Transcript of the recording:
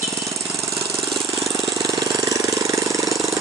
(no speech)